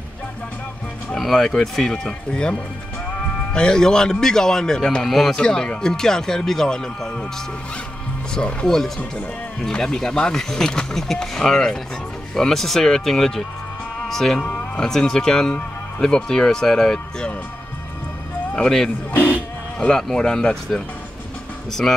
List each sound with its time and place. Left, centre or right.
1.1 s speech: centre
8.4 s speech: centre
18.5 s a man's voice: centre
19.3 s music: left
20.0 s speech: centre